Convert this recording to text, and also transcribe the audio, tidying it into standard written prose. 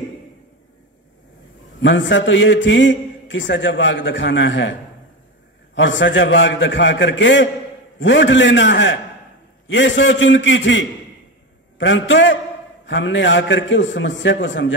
मंशा तो ये थी कि सजा बाग दिखाना है और सजा बाग दिखा करके वोट लेना है, ये सोच उनकी थी। परंतु हमने आकर के उस समस्या को समझा।